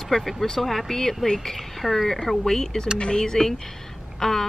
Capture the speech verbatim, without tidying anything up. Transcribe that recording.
Perfect. We're so happy. Like her her weight is amazing. Um.